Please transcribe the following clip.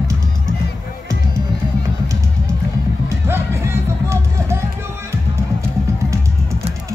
Clap your hands above your head, do it.